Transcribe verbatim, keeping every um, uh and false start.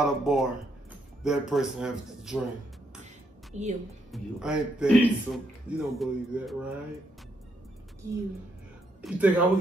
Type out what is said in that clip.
A bar, that person has to drink. You. You. I ain't think so. You don't believe that, right? You. You think I would?